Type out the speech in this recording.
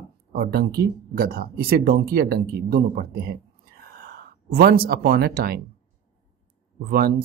और डंकी गधा। इसे डोंकी या डंकी दोनों पढ़ते हैं। Once upon a time, once